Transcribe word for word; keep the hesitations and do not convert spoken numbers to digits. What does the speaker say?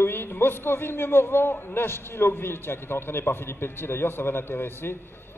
Moscoville, Mieux-Morvan, Nashki Lockville, tiens, qui est entraîné par Philippe Pelletier d'ailleurs, ça va l'intéresser.